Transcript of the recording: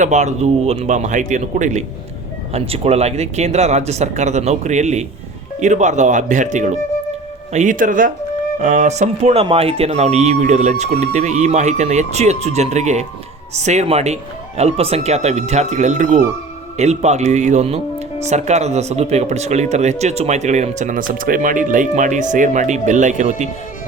ಇರಬಾರದು ಎಂಬ ಮಾಹಿತಿಯನ್ನು ಕೂಡ ಇಲ್ಲಿ ಹಂಚಿಕೊಳ್ಳಲಾಗಿದೆ. ಕೇಂದ್ರ, ರಾಜ್ಯ ಸರ್ಕಾರದ ನೌಕರಿಯಲ್ಲಿ ಇರಬಾರ್ದು ಆ ಅಭ್ಯರ್ಥಿಗಳು. ಈ ಥರದ ಸಂಪೂರ್ಣ ಮಾಹಿತಿಯನ್ನು ನಾವು ಈ ವಿಡಿಯೋದಲ್ಲಿ ಹಂಚಿಕೊಂಡಿದ್ದೇವೆ. ಈ ಮಾಹಿತಿಯನ್ನು ಹೆಚ್ಚು ಹೆಚ್ಚು ಜನರಿಗೆ ಶೇರ್ ಮಾಡಿ. ಅಲ್ಪಸಂಖ್ಯಾತ ವಿದ್ಯಾರ್ಥಿಗಳೆಲ್ಲರಿಗೂ ಹೆಲ್ಪ್ ಆಗಲಿ. ಇದನ್ನು ಸರ್ಕಾರದ ಸದುಪಯೋಗ ಪಡಿಸಿಕೊಳ್ಳಿ. ಈ ಥರದ ಹೆಚ್ಚು ಹೆಚ್ಚು ಮಾಹಿತಿಗಳಿಗೆ ನಮ್ಮ ಚಾನಲ್ನ ಸಬ್ಸ್ಕ್ರೈಬ್ ಮಾಡಿ, ಲೈಕ್ ಮಾಡಿ, ಶೇರ್ ಮಾಡಿ, ಬೆಲ್ ಐಕನ್ ಒತ್ತಿ.